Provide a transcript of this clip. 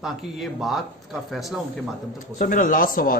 ताकि ये बात का फैसला उनके माध्यम तक हो। सर, मेरा लास्ट सवाल।